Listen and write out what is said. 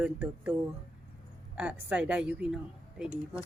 ญเติบโต ใช้ได้อยู่พี่น้อง ได้ดีพอ